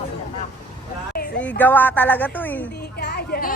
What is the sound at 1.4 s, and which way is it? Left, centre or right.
A woman's voice, centre.